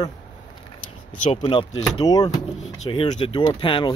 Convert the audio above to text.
Let's open up this door. So here's the door panel.